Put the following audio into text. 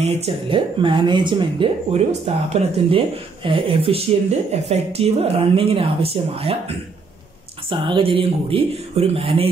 നേച്ചറിൽ management ഒരു സ്ഥാപനത്തിന്റെ efficient, effective റണ്ണിങ്ങിന് ആവശ്യമായ സാഹചര്യം കൂടി ഒരു.